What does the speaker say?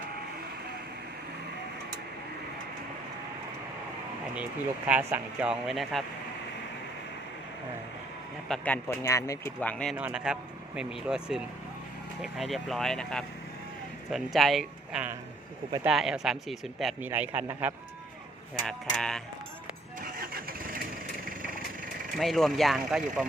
อันนี้ที่ลูกค้าสั่งจองไว้นะครับ รับประกันผลงานไม่ผิดหวังแน่นอนนะครับ ไม่มีรั่วซึม เช็คให้เรียบร้อยนะครับ สนใจ คูโบต้า L3408 มีหลายคันนะครับ ราคา ไม่รวมยางก็อยู่ประ